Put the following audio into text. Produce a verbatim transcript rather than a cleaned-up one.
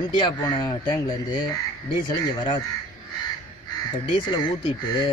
எம்டியாக போன டேங்க்லேருந்து டீசல் இங்கே வராது. இப்போ டீசலை ஊற்றிட்டு.